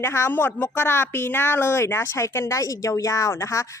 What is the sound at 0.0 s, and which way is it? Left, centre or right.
Speech, left.